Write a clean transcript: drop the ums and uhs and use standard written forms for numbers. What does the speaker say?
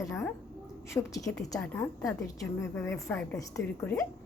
যারা সবজি খেতে চায় না তাদের জন্য এভাবে ফ্রাইড রাইস তৈরি করে।